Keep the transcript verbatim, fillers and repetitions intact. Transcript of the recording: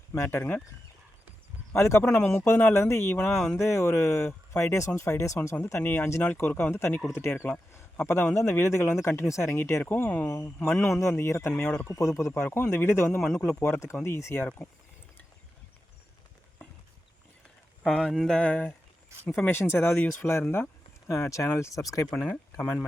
மேட்டருங்க. அதுக்கப்புறம் நம்ம முப்பது நாள்லேருந்து ஈவனாக வந்து ஒரு five days once five days once வந்து தண்ணி அஞ்சு நாளுக்கு ஒருக்கா வந்து தண்ணி கொடுத்துட்டே இருக்கலாம். அப்போ தான் வந்து அந்த விழுதுகள் வந்து கண்டினியூஸாக இறங்கிட்டே இருக்கும். மண் வந்து அந்த ஈரத்தன்மையோடு இருக்கும், பொது பொதுப்பாக இருக்கும். அந்த விழுது வந்து மண்ணுக்குள்ளே போகிறதுக்கு வந்து ஈஸியாக இருக்கும். இந்த இன்ஃபர்மேஷன்ஸ் ஏதாவது யூஸ்ஃபுல்லாக இருந்தால் சேனல் சப்ஸ்கிரைப் பண்ணுங்கள், கமெண்ட்.